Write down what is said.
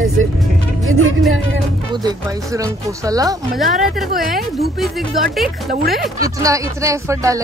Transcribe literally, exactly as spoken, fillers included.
ऐसे ये देखने आए हैं हम। वो देख भाई फिरंग को साला मजा आ रहा है तेरे को है, धूप is exotic लौड़े। इतना इतना एफर्ट डाला।